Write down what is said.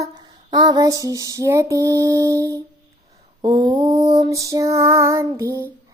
അവശിഷ്യത്തെ. Om Shanti.